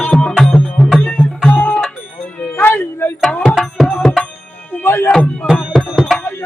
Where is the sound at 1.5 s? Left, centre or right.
Left.